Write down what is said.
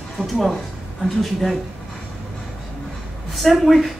For 2 hours until she died. Same week.